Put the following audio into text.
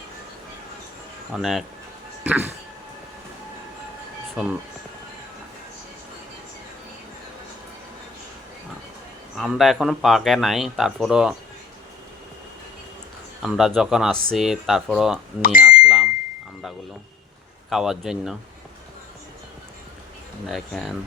অনেক আমরা এখনো পাকে নাই, তারপরও আমরা যখন আসছি তারপরও নিয়ে আসলাম আমড়াগুলো খাওয়ার জন্য। দেখেন।